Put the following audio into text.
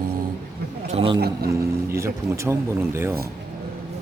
저는 이 작품은 처음 보는데요.